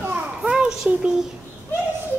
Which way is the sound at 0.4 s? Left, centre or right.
Centre.